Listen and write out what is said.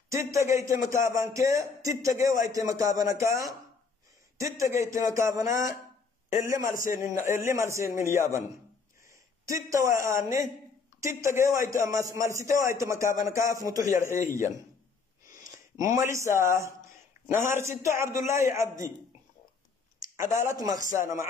Titta geyte makaaban kee titta gee wayte makaabanaka, titta geyte makaabana elle malseenmin yaaban. Titta waanne, titta gee wayte, malsite wayte makaabanaka afmutuh yarxeeh iyyan. Malisa, naharsitto Qabdullaahi Qabdi qadaalat maksaanama.